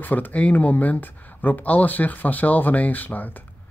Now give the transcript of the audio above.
Voor het ene moment waarop alles zich vanzelf ineensluit.